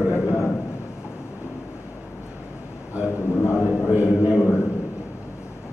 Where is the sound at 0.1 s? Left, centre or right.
Left.